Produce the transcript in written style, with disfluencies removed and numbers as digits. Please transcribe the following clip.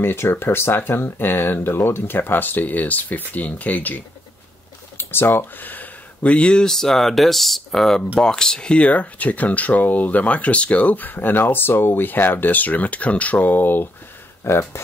Meter per second, and the loading capacity is 15 kg. So we use this box here to control the microscope, and also we have this remote control.